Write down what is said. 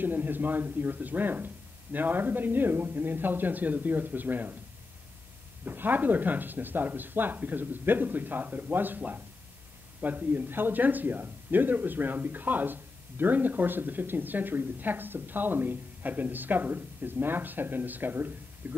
In his mind that the earth is round. Now, everybody knew in the intelligentsia that the earth was round. The popular consciousness thought it was flat because it was biblically taught that it was flat. But the intelligentsia knew that it was round because during the course of the 15th century, the texts of Ptolemy had been discovered, his maps had been discovered, the